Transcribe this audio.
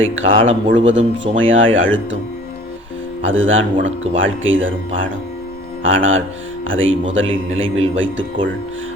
காலம் முழுவதும் சுமையாய் அழுத்தும். அதுதான் உனக்கு வாழ்க்கை தரும் பாடம். ஆனால் அதை முதலில் நினைவில் வைத்துக்கொள்.